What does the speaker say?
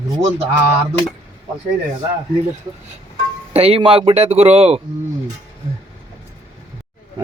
ಒಂದು ಅರ್ಧ. ಟೈಮ್ ಆಗ್ಬಿಟ್ಟೈತ್ ಗುರು. ಹ್ಮ್.